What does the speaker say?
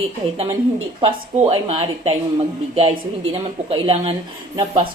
Kahit naman hindi Pasko ay maaari tayong magbigay. So hindi naman po kailangan na Pasko.